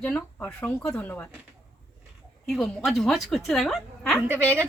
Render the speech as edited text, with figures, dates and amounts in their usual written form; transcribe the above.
জন্য অসংখ্য ধন্যবাদ। কি গো মজ মজ করছে দেখো, হ্যাঁ। শুনতে পেয়ে গেছো?